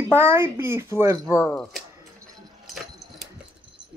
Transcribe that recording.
Bye, beef liver.